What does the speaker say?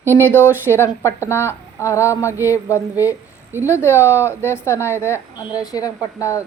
ಇನ್ನಿದು ಶ್ರೀರಂಗಪಟ್ಟಣ ಆರಾಮಾಗಿ ಬಂದ್ವಿ. ಇಲ್ಲೂ ದೇವಸ್ಥಾನ ಇದೆ, ಅಂದರೆ ಶ್ರೀರಂಗಪಟ್ಟಣ.